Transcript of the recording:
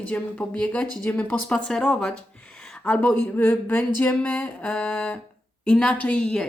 Idziemy pobiegać, idziemy pospacerować, albo będziemy inaczej jeść.